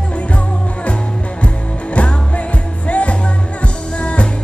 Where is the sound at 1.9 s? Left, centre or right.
Left.